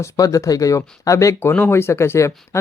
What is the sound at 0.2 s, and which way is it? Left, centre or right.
Speech, left.